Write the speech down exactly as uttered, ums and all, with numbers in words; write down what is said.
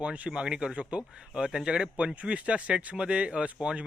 स्पॉन्जची मागणी करू शकतो. अ, त्यांच्याकडे पंचवीसच्या सेट्समध्ये स्पॉन्ज.